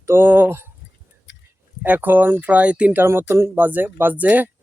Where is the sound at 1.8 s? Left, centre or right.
Right.